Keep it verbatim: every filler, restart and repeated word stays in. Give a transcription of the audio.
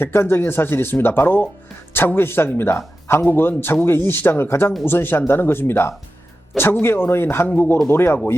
객관적인 사실이 있습니다. 바로 자국의 시장입니다. 한국은 자국의 이 시장을 가장 우선시한다는 것입니다. 자국의 언어인 한국어로 노래하고.